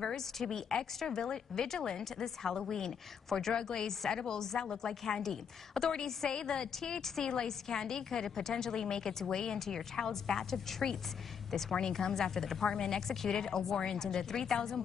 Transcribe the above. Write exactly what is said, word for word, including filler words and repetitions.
To be extra vigilant this Halloween for drug-laced edibles that look like candy. Authorities say the T H C-laced candy could potentially make its way into your child's batch of treats. This warning comes after the department executed a warrant in the three thousand.